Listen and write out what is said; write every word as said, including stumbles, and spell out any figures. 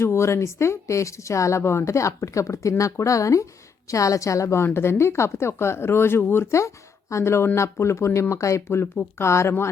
ఊరనిస్తే taste చాలా బాగుంటుంది. అప్పటికప్పుడు తిన్నా కూడా కానీ చాలా చాలా బాగుంటుందండి. కాకపోతే ఒక రోజు ఊరితే అందులో ఉన్న పులుపు, నిమ్మకాయ పులుపు, కారము.